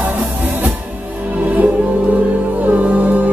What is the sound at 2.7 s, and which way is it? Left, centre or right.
Music, right.